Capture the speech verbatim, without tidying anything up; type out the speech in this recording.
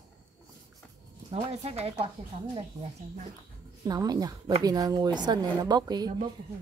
Nóng lại sách cái quạt thì tắm đây nhỉ, cho mát. Nóng mẹ nhỉ, bởi vì là ngồi sân này nó bốc cái Nó bốc.